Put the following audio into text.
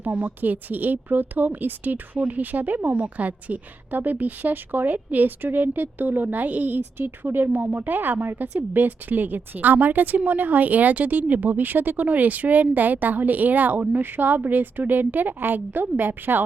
মোমো খেয়েছি। এই প্রথম স্ট্রিট ফুড হিসাবে মোমো খাচ্ছি। তবে বিশ্বাস করেন, রেস্টুরেন্টের তুলনায় এই স্ট্রিট ফুডের মোমোটাই আমার কাছে বেস্ট লেগেছে। আমার কাছে মনে হয় এরা যদি ভবিষ্যতে কোনো রেস্টুরেন্ট দেয়, তাহলে এরা অন্য সব রেস্টুরেন্টের একদম ব্যবসা।